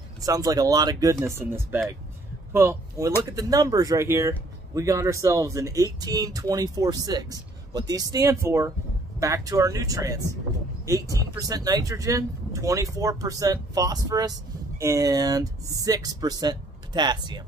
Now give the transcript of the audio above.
Sounds like a lot of goodness in this bag. Well, when we look at the numbers right here, we got ourselves an 18, 24, 6. What these stand for, back to our nutrients: 18% nitrogen, 24% phosphorus, and 6% potassium.